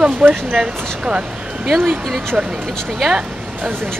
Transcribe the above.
Вам больше нравится шоколад, белый или черный? Лично я за